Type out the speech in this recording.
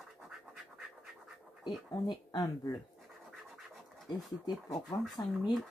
Et on est humble. Et c'était pour 25 000.